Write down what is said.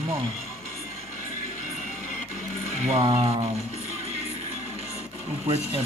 Waouh. Ou pou être.